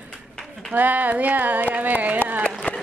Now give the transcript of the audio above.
Well, yeah, I got married. Yeah.